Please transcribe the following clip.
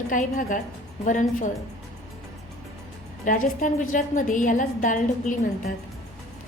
काही भागात वरणफळ. राजस्थान, गुजरातमध्ये यालाच दाल ढोकली म्हणतात.